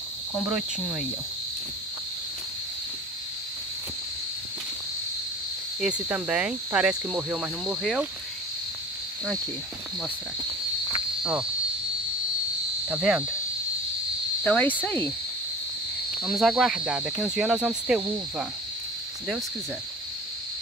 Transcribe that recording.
Com brotinho aí, ó. Esse também, parece que morreu, mas não morreu. Aqui, vou mostrar aqui. Ó. Tá vendo? Então é isso aí. Vamos aguardar. Daqui uns dias nós vamos ter uva, se Deus quiser.